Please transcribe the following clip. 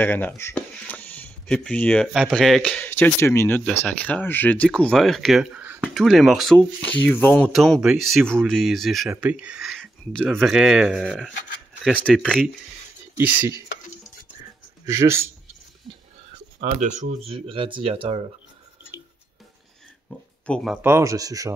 Carénage. Et puis, après quelques minutes de sacrage, j'ai découvert que tous les morceaux qui vont tomber, si vous les échappez, devraient rester pris ici, juste en dessous du radiateur. Bon, pour ma part, je suis